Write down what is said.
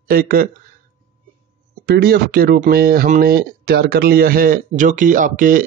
एक PDF के रूप में हमने तैयार कर लिया है, जो कि आपके।